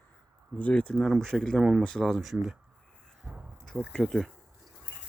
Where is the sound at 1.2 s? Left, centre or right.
Centre.